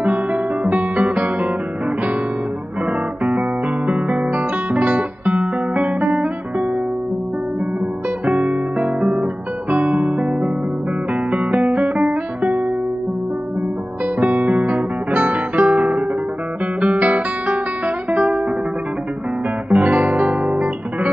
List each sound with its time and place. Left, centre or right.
0.0 s guitar: right
3.3 s music: right
8.3 s guitar: right
9.7 s music: right
14.2 s guitar: right
19.7 s music: right